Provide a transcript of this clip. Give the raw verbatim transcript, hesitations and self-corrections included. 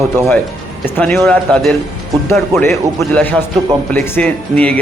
আহত হয়। স্থানীয়রা তাদের উদ্ধার করে উপজেলা স্বাস্থ্য কমপ্লেক্সে নিয়ে।